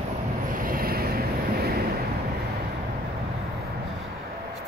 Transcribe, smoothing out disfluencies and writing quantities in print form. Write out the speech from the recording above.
Ich